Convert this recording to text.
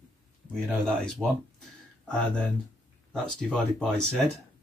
We know that is 1. And then that's divided by Z.